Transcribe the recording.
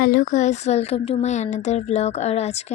Hello guys, welcome to my another blog. আর আজকে